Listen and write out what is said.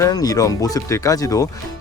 이런 모습들까지도.